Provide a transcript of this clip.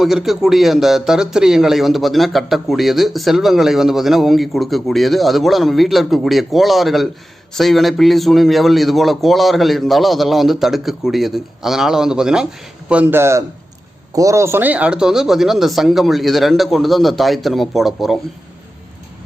நமக்கு இருக்கக்கூடிய அந்த தரித்திரியங்களை வந்து பார்த்திங்கன்னா கட்டக்கூடியது, செல்வங்களை வந்து பார்த்திங்கன்னா ஓங்கி கொடுக்கக்கூடியது. அதுபோல் நம்ம வீட்டில் இருக்கக்கூடிய கோளாறுகள், செய்வினை, பில்லி, சூனியம், ஏவல் இது போல் கோளாறுகள் இருந்தாலும் அதெல்லாம் வந்து தடுக்கக்கூடியது. அதனால் வந்து பார்த்திங்கன்னா இப்போ இந்த கோரோசனை, அடுத்து வந்து பார்த்திங்கன்னா இந்த சங்கமுள், இது ரெண்டை கொண்டு தான் இந்த தாயத்தை நம்ம போட போகிறோம்.